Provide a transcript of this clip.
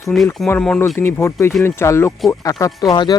সুনীল কুমার মণ্ডল, তিনি ভোট পেয়েছিলেন 4,71,000।